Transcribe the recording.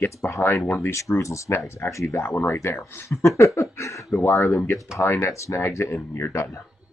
gets behind one of these screws and snags. Actually, that one right there. The wire loom gets behind that, snags it, and you're done.